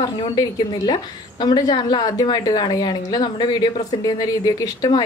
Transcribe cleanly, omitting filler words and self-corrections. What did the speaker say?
പറഞ്ഞുകൊണ്ടിരിക്കുന്നില്ല. നമ്മുടെ ചാനൽ ആദ്യമായിട്ട് കാണുകയാണെങ്കിൽ നമ്മുടെ വീഡിയോ പ്രസൻറ്റ് ചെയ്യുന്ന രീതിയൊക്കെ ഇഷ്ടമായി.